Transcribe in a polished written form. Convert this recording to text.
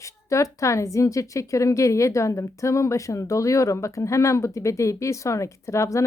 4 tane zincir çekiyorum, geriye döndüm. Tığımın başını doluyorum. Bakın hemen bu dibe değil, bir sonraki trabzana.